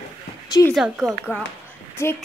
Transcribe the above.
She's a good girl. Dixie.